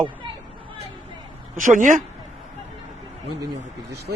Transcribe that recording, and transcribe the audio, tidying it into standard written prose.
Що, ні? Ми до нього підійшли.